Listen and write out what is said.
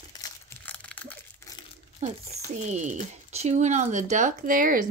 Let's see. Chewing on the duck there is